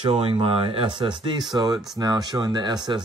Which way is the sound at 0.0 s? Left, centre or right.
Right.